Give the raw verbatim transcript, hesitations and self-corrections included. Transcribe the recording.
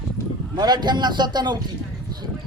मराठ्यांना सत्ता नव्हती.